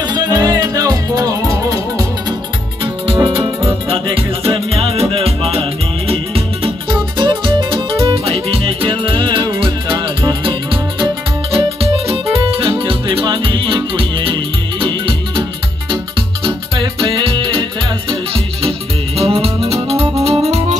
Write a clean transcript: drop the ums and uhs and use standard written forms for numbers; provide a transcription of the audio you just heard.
Să le dau foc, dar decât să-mi ardă banii, mai bine che lăutarii, să-mi cheltui banii cu ei, pe fetească și jidei.